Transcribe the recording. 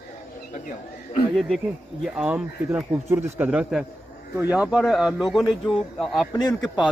ये देखें, ये आम कितना खूबसूरत इसका दरख्त है। तो यहाँ पर लोगों ने जो अपने उनके।